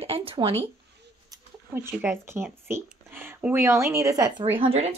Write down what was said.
Which you guys can't see. We only need this at 320.